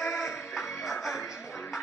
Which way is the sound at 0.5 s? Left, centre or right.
Centre.